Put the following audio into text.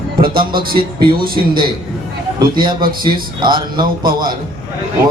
प्रथम बक्षीस पियू शिंदे, द्वितीय बक्षीस अर्णव पवार व.